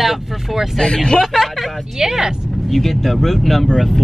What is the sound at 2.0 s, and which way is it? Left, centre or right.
Speech, centre.